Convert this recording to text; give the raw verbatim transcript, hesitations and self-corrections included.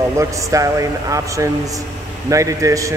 Looks, styling, options, night edition.